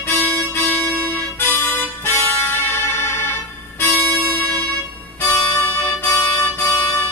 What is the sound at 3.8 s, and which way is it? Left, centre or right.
Music, left.